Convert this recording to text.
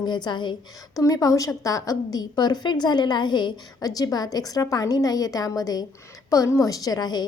घ्यायचा आहे. तुम्ही पाहू शकता अगदी परफेक्ट झालेला आहे. अजिबात एक्स्ट्रा पाणी नाही आहे त्यामध्ये, पण मॉइश्चर आहे.